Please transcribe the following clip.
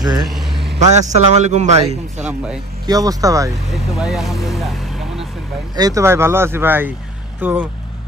ভাই আসসালামু আলাইকুম ভাই। ওয়ালাইকুম সালাম ভাই। কি অবস্থা ভাই? এই তো ভাই আলহামদুলিল্লাহ, কেমন আছেন ভাই? এই তো ভাই ভালো আছি ভাই। তো।